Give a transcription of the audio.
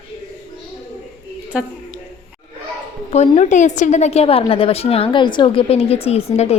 പൊന്നു ടേസ്റ്റ് ഉണ്ടെന്നൊക്കെയാണ് പറഞ്ഞത്. പക്ഷെ ഞാൻ കഴിച്ച് നോക്കിയപ്പോൾ എനിക്ക് ചീസിന്റെ.